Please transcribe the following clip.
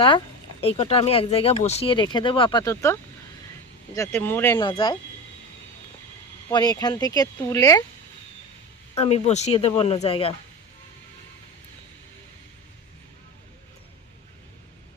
এই কটা আমি এক জায়গায় বসিয়ে রেখে দেবো আপাতত, যাতে মরে না যায়। পরে এখান থেকে তুলে আমি বসিয়ে দেবো অন্য জায়গায়।